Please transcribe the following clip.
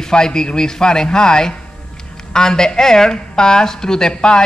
5 degrees Fahrenheit, and the air passed through the pipe.